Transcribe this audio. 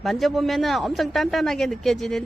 만져보면은 엄청 단단하게 느껴지는.